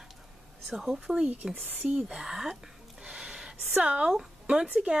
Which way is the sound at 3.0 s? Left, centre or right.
Centre.